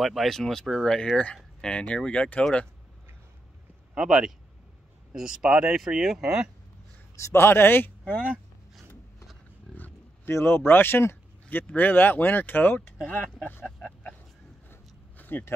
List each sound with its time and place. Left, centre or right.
0.0 s speech: centre
3.9 s speech: centre
7.2 s speech: left
9.8 s roaring cats: left
10.3 s speech: left
14.7 s a sound: left